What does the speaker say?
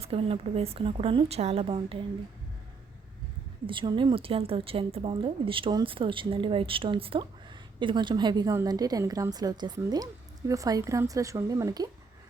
వెళ్ళినప్పుడు వేసుకున్నా కూడాను చాలా బాగుంటాయండి. ఇది చూడండి, ముత్యాలతో వచ్చే ఎంత బాగుందో. ఇది స్టోన్స్తో వచ్చిందండి, వైట్ స్టోన్స్తో. ఇది కొంచెం హెవీగా ఉందండి, 10 గ్రామ్స్లో వచ్చేసింది. ఇవి 5 గ్రామ్స్లో చూడండి మనకి.